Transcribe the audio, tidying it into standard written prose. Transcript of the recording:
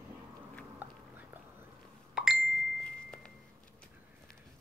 Oh my god.